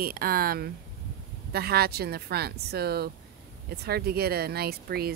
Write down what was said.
The hatch in the front, so it's hard to get a nice breeze.